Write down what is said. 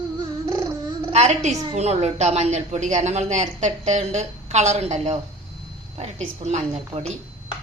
അര ടീസ്പൂൺ ഉള്ളൂ കേട്ടോ മഞ്ഞൾപ്പൊടി, കാരണം നമ്മൾ നേരത്തെ ഇട്ടുകൊണ്ട് കളറുണ്ടല്ലോ. അര ടീസ്പൂൺ മഞ്ഞൾപ്പൊടി.